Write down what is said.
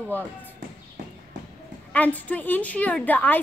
World. And to ensure the